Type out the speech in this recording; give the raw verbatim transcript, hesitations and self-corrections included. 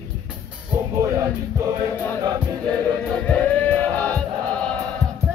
Kombo ya Jitoe.